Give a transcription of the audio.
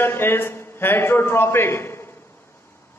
Is heterotrophic.